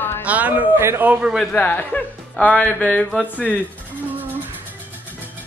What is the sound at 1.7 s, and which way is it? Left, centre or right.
A woman's voice, left.